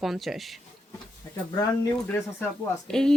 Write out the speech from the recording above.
একটা brand new dress আছে আপু আজকে। এই।